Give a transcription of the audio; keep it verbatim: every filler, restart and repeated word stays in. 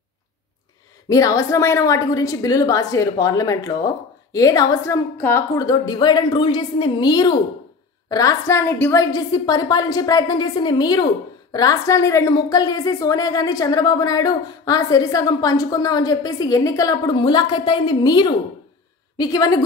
మీరు అవసరమైన వాటి గురించి బిల్లులు పాస్ చేయరు పార్లమెంట్లో. ఏది అవసరం కాకూడదో divide and rule చేసింది మీరు. రాష్ట్రాన్ని డివైడ్ చేసి పరిపాలించే ప్రయత్నం చేసింది మీరు. రాష్ట్రాన్ని రెండు ముక్కలు చేసి సోనియా గాంధీ, చంద్రబాబు నాయుడు ఆ సెరిసగం పంచుకుందాం అని చెప్పేసి ఎన్నికలప్పుడు ములాఖత్ అయింది మీరు. మీకు ఇవన్నీ.